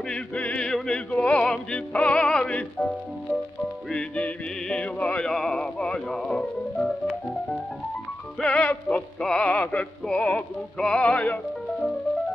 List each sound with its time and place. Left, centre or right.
0.1 s music: centre
3.9 s music: centre
8.4 s music: centre